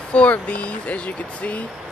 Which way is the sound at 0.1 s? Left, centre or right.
Left.